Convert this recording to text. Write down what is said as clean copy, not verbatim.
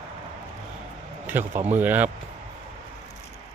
เทียบกับฝ่ามือนะครับ